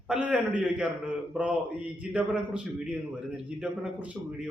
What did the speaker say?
പലരും എന്നോട് ചോദിക്കാറുണ്ട്, ബ്രോ ഈ ജിന്റപ്പനെ കുറിച്ച് വീഡിയോ ഒന്നും വരുന്നില്ല, ജിന്റപ്പനെ കുറിച്ച് വീഡിയോ.